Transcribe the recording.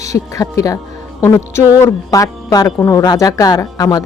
শিক্ষার্থীরা, কোনো চোর বাটপার, কোনো রাজাকার আমাদের।